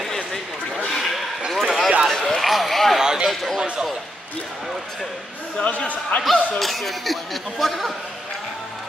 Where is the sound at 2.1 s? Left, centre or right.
Centre.